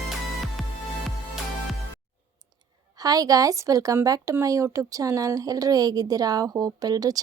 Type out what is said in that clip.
Hi guys, welcome back to my YouTube channel. ಎಲ್ಲರೂ ಹೇಗಿದ್ದೀರಾ? Hope ಎಲ್ಲರೂ.